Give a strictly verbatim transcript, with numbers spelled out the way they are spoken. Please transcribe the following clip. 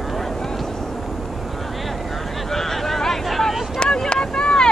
Come on, let's go, U F A!